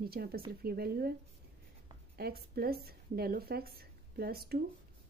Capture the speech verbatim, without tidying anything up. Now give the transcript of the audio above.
नीचे हमारे पास सिर्फ ये वैल्यू है x plus del of x plus two.